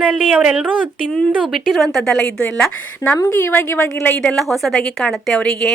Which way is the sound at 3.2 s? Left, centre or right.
Left.